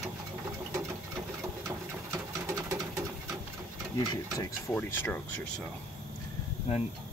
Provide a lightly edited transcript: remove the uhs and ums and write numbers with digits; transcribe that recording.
Usually it takes 40 strokes or so. And then